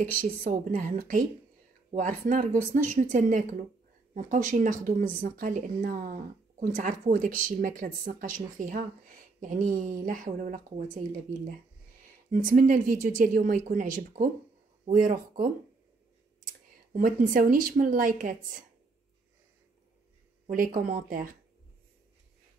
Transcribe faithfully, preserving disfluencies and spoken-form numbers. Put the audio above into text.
داكشي صوبناه نقي وعرفنا ريوسنا شنو تناكلو، ما نبقاوش ناخذو من الزنقة، لأن كنت عارفوا داكشي الماكلة الزنقة شنو فيها، يعني لا حول ولا قوة الا بالله. نتمنى الفيديو ديال اليوم يكون عجبكم ويروقكم، وما تنسونيش من اللايكات و les commentaires.